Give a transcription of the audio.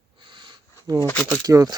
Ось такі от.